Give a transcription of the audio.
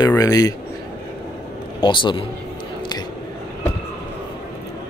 Really awesome. Okay.